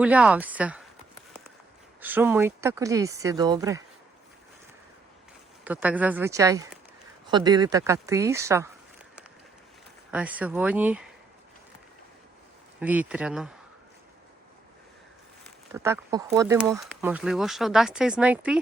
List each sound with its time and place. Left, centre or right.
0.0 s speech: centre
2.0 s speech: centre
5.6 s speech: centre
10.1 s speech: centre
12.8 s speech: centre
15.7 s speech: centre